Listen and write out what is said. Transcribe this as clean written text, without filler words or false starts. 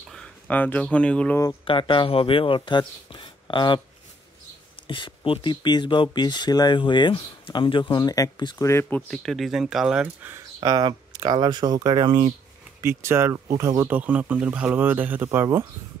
যখন এগুলো কাটা হবে, অর্থাৎ প্রতি পিস বা পিস সেলাই হয়ে আমি যখন এক পিস করে প্রত্যেকটা ডিজাইন কালার সহকারে আমি পিকচার উঠাবো, তখন আপনাদের ভালোভাবে দেখাতে পারবো।